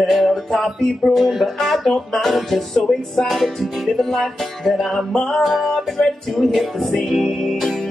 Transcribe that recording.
The coffee brewing, but I don't mind. I'm just so excited to be living life that I'm up and ready to hit the scene.